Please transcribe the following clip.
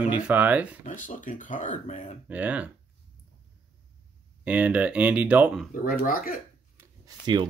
75. Nice looking card, man. Yeah. And Andy Dalton. The Red Rocket? Field.